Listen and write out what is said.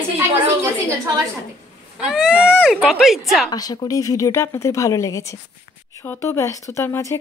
Single single সবার সাথে। কত ইচ্ছা। আশা করি এই ভিডিওটা আপনাদের ভালো লেগেছে। শত ব্যস্ততার মাঝে।